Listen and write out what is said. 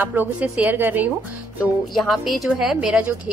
आप लोगों से शेयर कर रही हूँ। तो यहाँ पे जो है मेरा जो